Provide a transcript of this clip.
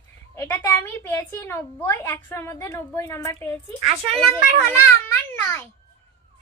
এটাতে আমি পেয়েছি 90, 100-র মধ্যে 90 নাম্বার পেয়েছি। আসল নাম্বার হলো আমার 9।